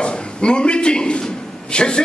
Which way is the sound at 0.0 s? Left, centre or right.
Left.